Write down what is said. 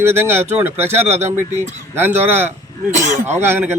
ఈ విధంగా చూడండి, ప్రచార రథం పెట్టి దాని ద్వారా మీకు అవగాహన.